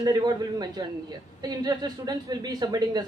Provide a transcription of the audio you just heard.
The reward will be mentioned here. The interested students will be submitting this.